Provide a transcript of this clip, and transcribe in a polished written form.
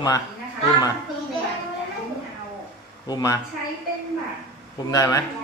มาอุ้มมา อุ้มมา ใช้เป็นแบบ อุ้มได้ไหม